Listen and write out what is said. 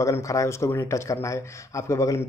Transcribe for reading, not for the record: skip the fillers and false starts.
बगल में खड़ा है उसको भी नहीं टच करना है। आपके बगल में।